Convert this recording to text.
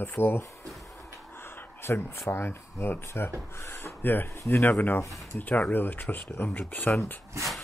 The floor, I think we're fine, but yeah, you never know. You can't really trust it 100%.